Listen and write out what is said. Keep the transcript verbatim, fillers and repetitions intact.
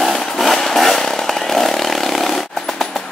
(no speech)